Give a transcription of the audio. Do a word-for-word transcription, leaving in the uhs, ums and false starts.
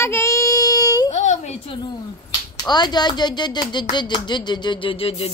गई। ओ मेरी चुनू। ओ जो जो जो जो जो जो जो जो जो जो जो।